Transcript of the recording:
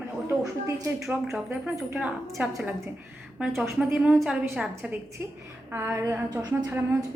মানে ওটা ওষুধ দিয়েছে, ড্রপ দেওয়ার পর চোখটা আবছা আবছা লাগছে, মানে চশমা দিয়ে মনে হচ্ছে আরও বেশি আবছা দেখছি, আর চশমা ছাড়া মনে হচ্ছে।